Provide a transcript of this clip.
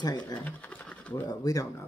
Container. Well, we don't know.